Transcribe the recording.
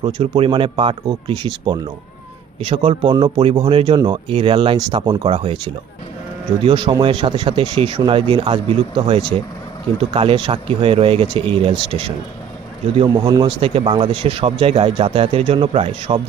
প্রচুর পরিমাণে পাট ও কৃষিজ পণ্য। এ সকল পণ্য পরিবহনের জন্য এই রেল লাইন স্থাপন করা হয়েছিল। যদিও সময়ের সাথে সাথে সেই সোনালী দিন আজ বিলুপ্ত হয়েছে, কিন্তু কালের সাক্ষী হয়ে রয়ে গেছে এই রেল স্টেশন। যদিও মোহনগঞ্জ থেকে বাংলাদেশের সব জায়গায় যাতায়াতের জন্য প্রায় সব।